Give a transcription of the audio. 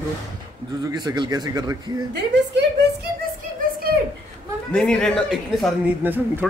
जूजू की शक्ल कैसी कर रखी है। Biscuit biscuit biscuit biscuit. नहीं नहीं रहना, इतने सारे नहीं, इतने सारे।